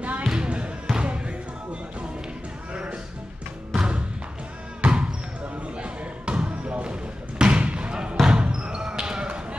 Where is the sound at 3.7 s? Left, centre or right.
Right.